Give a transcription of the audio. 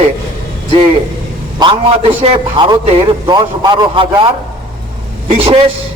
যে বাংলাদেশে ভারতের 10-12 হাজার বিশেষ।